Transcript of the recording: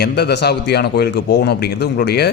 எந்த தசாபுத்தியான கோயிலுக்கு போகணும் அப்படிங்கிறது உங்களுடைய